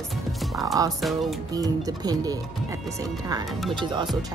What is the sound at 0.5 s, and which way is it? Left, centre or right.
Speech, centre.